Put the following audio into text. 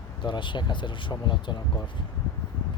তোরা শেখ হাসিনার সমালোচনা কর।